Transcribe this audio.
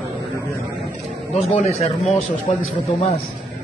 Dos goles hermosos, ¿cuál disfrutó más?